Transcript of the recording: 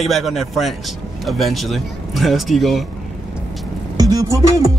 Get back on that French eventually. Let's keep going.